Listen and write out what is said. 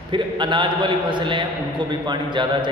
फिर अनाज वाली फसलें हैं, उनको भी पानी ज़्यादा चाहिए।